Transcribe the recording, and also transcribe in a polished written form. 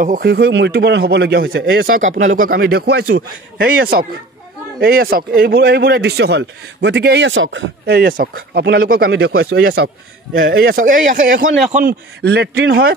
শিশু মৃত্যুবৰণ হ'বলগীয়া হৈছে। এই চাওক, আপোনালোকক আমি দেখুৱাইছোঁ। সেয়ে চাওক, এইয়ে চাওক, এইবোৰে দৃশ্য হ'ল। গতিকে এইয়ে চাওক, আপোনালোকক আমি দেখুৱাইছোঁ। এইয়ে চাওক, এই এখন লেট্ৰিন হয়।